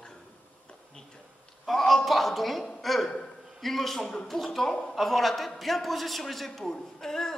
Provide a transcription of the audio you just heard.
Queue, ni tête. Ah, pardon. Il me semble pourtant avoir la tête bien posée sur les épaules.